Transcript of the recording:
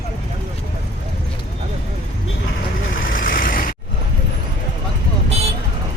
(no speech)